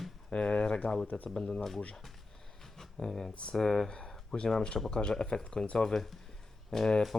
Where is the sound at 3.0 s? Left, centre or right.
Centre.